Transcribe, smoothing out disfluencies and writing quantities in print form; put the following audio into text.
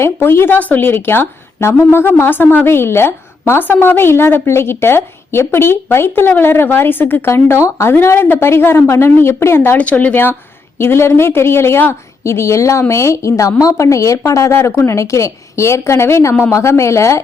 பொய் தான் சொல்லியிருக்கான். நம்ம மக மாசமாவே இல்ல, மாசமாவே இல்லாத பிள்ளைகிட்ட எப்படி வயிற்றுல வளர்ற வாரிசுக்கு கண்டோம், அதனால இந்த பரிகாரம் பண்ணணும்னு எப்படி அந்த ஆளு சொல்லுவான்? இதுல இருந்தே தெரியலையா? இது எல்லாமே இந்த அம்மா பண்ண ஏற்பாடாதான் இருக்கும்னு நினைக்கிறேன். ஏற்கனவே நம்ம மக மேல